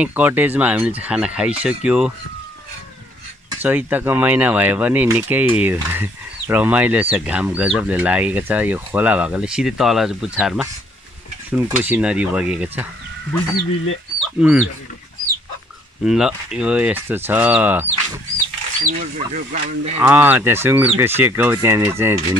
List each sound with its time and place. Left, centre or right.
0.0 s speech: centre
3.4 s speech: centre
14.4 s speech: centre
16.0 s speech: centre
18.8 s speech: right
20.0 s speech: centre